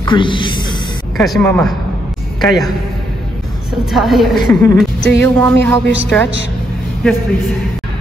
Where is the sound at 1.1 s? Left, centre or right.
Centre.